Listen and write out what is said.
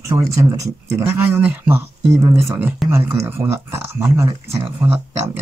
教育の時っていうのは、お互いのね、まあ、言い分ですよね。〇〇くんがこうなった、〇〇ちゃんがこうなった、みたいな。